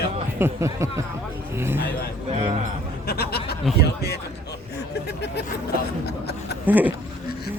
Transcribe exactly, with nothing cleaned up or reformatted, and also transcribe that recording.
เดี๋ยว